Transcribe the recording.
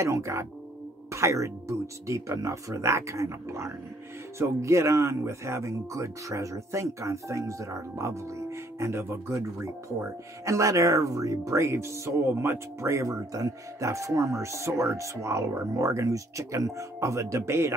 I don't got pirate boots deep enough for that kind of blarney. So get on with having good treasure. Think on things that are lovely and of a good report. And let every brave soul, much braver than that former sword swallower Morgan, whose chicken of a debate.